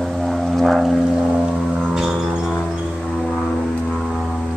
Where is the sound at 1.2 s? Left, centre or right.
Right.